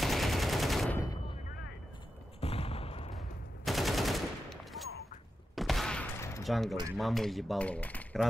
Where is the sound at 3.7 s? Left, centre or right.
Centre.